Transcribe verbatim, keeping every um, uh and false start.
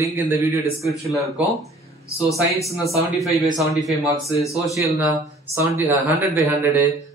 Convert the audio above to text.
Link இந்த video டிஸ்கிரிப்ஷன்ல இருக்கும். So சயின்ஸ்னா seventy five by seventy five marks, சோசியல்னா seventy hundred by hundred.